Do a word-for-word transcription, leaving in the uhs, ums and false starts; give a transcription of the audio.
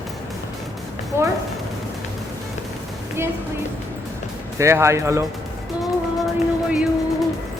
Four? Yes, please. Say hi, hello. Oh, hi, how are you?